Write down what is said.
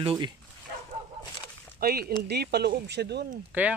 Eh. Ay, hindi. Paloob siya dun. Kaya.